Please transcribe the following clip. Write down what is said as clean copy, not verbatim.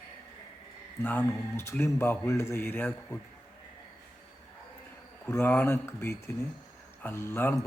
ನಾನು ಮುಸ್ಲಿಂ ಬಾಹುಳ್ಯದ ಏರಿಯಾಗೆ ಹೋಗಿ ಕುರಾನಕ್ಕೆ ಬೈತೀನಿ, ಅಲ್ಲಾನ.